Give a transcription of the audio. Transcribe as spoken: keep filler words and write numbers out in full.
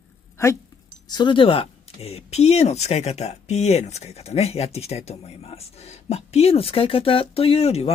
はい。それでは、えー、ピーエーの使い方、ピーエーの使い方ね、やっていきたいと思います。まあ、ピーエーの使い方というよりは、